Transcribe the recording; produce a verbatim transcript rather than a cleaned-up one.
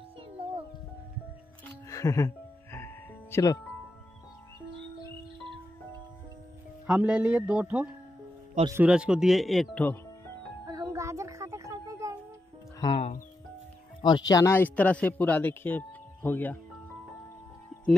चलो। चलो हम ले लिए दो ठो और सूरज को दिए एक ठो। और हम गाजर खाते खाते जाएंगे। हाँ, और चना इस तरह से पूरा देखिए हो गया।